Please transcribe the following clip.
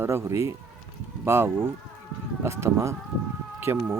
ನರಹುಲಿ, ಬಾವು, ಅಸ್ತಮಾ, ಕೆಮ್ಮು.